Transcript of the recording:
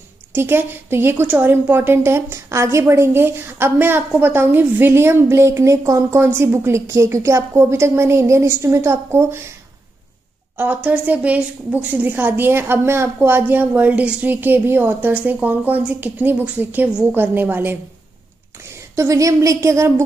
ठीक है, तो ये कुछ और इम्पोर्टेंट है। आगे बढ़ेंगे, अब मैं आपको बताऊंगी विलियम ब्लेक ने कौन कौन सी बुक लिखी है, क्योंकि आपको अभी तक मैंने इंडियन हिस्ट्री में तो आपको ऑथर से बेस्ड बुक्स दिखा दिए हैं। अब मैं आपको आज यहाँ वर्ल्ड हिस्ट्री के भी ऑथर्स ने कौन कौन सी कितनी बुक्स लिखी है वो करने वाले हैं। तो विलियम ब्लेक की अगर हम बुक